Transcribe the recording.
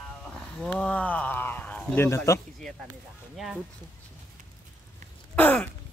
Wow. Hindi na to. Siya tani sa ako niya.